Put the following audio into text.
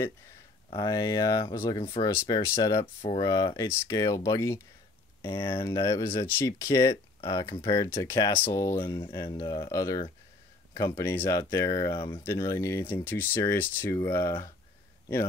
I was looking for a spare setup for a 8 scale buggy, and it was a cheap kit compared to Kastle and other companies out there. Didn't really need anything too serious to you know,